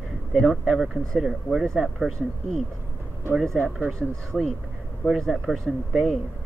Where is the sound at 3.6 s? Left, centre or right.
Centre.